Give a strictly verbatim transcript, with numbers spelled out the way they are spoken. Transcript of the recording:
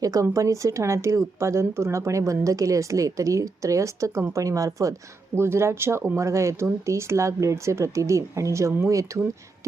या कंपनीचे ठाण्यातील उत्पादन पूर्णपणे बंद केले असले तरी त्रयस्थ कंपनीमार्फत गुजरातच्या उमरगा येथून तीस लाख ब्लेडचे प्रतिदिन आणि जम्मू येथून.